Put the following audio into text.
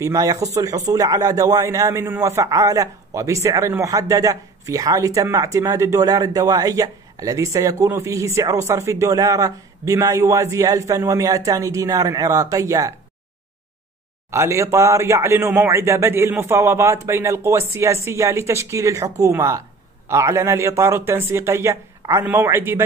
فيما يخص الحصول على دواء آمن وفعال وبسعر محدد في حال تم اعتماد الدولار الدوائي الذي سيكون فيه سعر صرف الدولار بما يوازي 1200 دينار عراقي. الإطار يعلن موعد بدء المفاوضات بين القوى السياسية لتشكيل الحكومة. أعلن الإطار التنسيقي عن موعد.